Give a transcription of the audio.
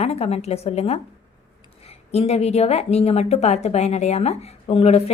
கமெண்ட்டில் சொல்லுங்கள். இந்த வீடியோவை நீங்கள் மட்டும் பார்த்து பயனடையாமல் உங்களோட